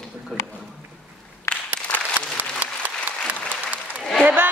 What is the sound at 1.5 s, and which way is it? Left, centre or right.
Applause, left.